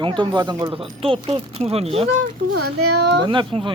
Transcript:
용돈 받은 걸로 또 풍선이야? 풍선 안 돼요. 맨날 풍선.